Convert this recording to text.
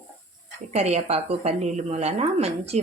కరివేపాకు పల్లీలు మూలన మంచి.